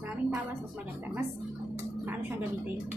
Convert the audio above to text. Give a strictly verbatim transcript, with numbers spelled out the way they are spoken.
Maraming bawas, mas maganda. Mas maano siyang gamitin.